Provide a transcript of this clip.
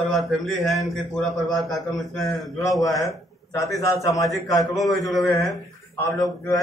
परिवार फैमिली है, इनके पूरा परिवार कार्यक्रम इसमें जुड़ा हुआ है। साथ ही साथ सामाजिक कार्यक्रमों में जुड़े हुए हैं। आप लोग जो है।